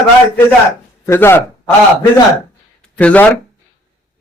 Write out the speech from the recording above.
ভাই, phasor. Phasor. হ্যাঁ, phasor. Phasor.